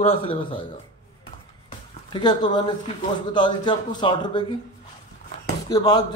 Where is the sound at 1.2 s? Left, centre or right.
Left.